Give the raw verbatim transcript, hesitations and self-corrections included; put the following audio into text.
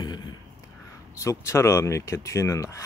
쑥처럼 이렇게 뒤는.